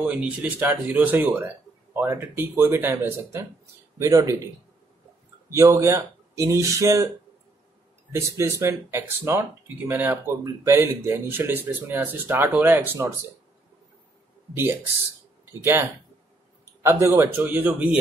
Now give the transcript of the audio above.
वो initially start zero से ही हो रहा है और एट टी कोई भी टाइम रह सकता है, v dot D T. ये हो गया initial displacement x not, क्योंकि मैंने आपको पहले लिख दिया इनिशियल डिस्प्लेसमेंट यहाँ से स्टार्ट हो रहा है एक्स not से, dx, ठीक है। अब देखो बच्चों, ये जो v।